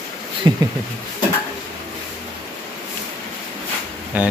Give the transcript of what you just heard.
Nah,